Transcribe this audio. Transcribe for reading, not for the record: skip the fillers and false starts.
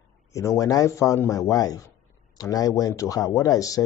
When I found my wife and I went to her, what I said